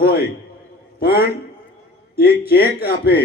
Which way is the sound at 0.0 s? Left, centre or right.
Left.